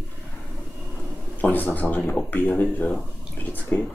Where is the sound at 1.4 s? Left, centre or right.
Left.